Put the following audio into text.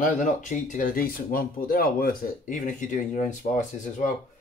No, they're not cheap to get a decent one, but they are worth it, even if you're doing your own spices as well.